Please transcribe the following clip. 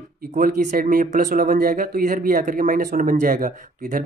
Equal की side में ये प्लस वाला बन जाएगा, तो इधर भी आकर के -1 बन जाएगा, तो इधर।